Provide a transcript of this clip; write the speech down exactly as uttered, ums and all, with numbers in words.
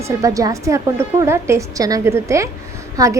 ಸ್ವಲ್ಪ ಜಾಸ್ತಿ ಹಾಕ್ಕೊಂಡ್ರು ಕೂಡ ಟೇಸ್ಟ್ ಚೆನ್ನಾಗಿರುತ್ತೆ. ಹಾಗೆ.